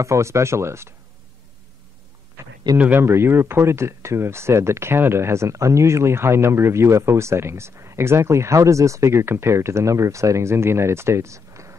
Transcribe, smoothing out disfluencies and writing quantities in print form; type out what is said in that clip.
UFO specialist. In November, you were reported to have said that Canada has an unusually high number of UFO sightings. Exactly how does this figure compare to the number of sightings in the United States?